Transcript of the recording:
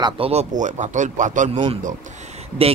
Para todo el mundo. De